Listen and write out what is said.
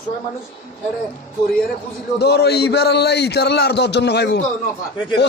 মানুষ এরে ফরিয়ারে খুঁজিল। ধরো ইবারাল্লা ইতারাল্লা আর 10 জন ফাইবো। ও।